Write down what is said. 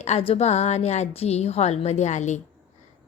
आजोबा आणि आजी हॉलमध्ये आले.